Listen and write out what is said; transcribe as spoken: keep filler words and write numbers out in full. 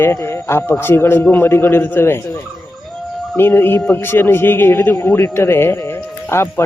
ಆ ಪಕ್ಷಿಗಳಿಗೂ ಮರಿಗಳಿರುತ್ತವೆ. ನೀನು ಈ ಪಕ್ಷಿಯನ್ನು ಹೀಗೆ ಹಿಡಿದು ಕೂಡಿಟ್ಟರೆ ಆ.